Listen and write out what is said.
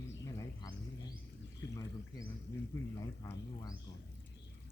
ไม่ไหลผ่านนี่ไงขึ้นมาตรงแค่นั้นมันเพิ่งไหลผ่านเมื่อวานก่อน